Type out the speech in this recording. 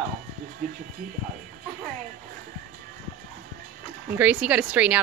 Just get your feet higher. All right. And Grace, you got to straighten out.